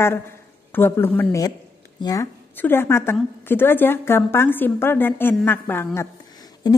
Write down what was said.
20 menit ya, sudah mateng. Gitu aja, gampang, simple dan enak banget. Ini.